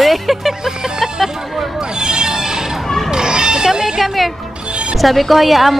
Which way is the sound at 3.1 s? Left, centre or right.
Right.